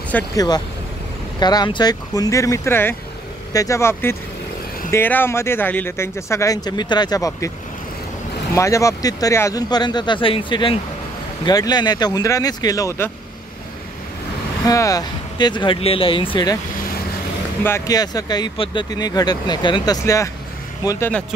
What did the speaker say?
लक्षात ठेवा, कारण आमचा एक हुंदीर मित्र आहे, त्याच्या बाबतीत डेरामध्ये झालेलं, त्यांच्या सगळ्यांच्या मित्राच्या बाबतीत. माझ्या बाबतीत तरी अजूनपर्यंत तसं इन्सिडेंट घडलं नाही. त्या हुंदरानेच केलं होतं. हां, तेच घडलेलं आहे इन्सिडेंट. बाकी असं काही पद्धतीने घडत नाही, कारण तसल्या बोलतात ना.